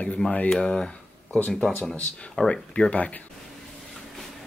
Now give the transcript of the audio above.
I'll give my closing thoughts on this. All right, be right back.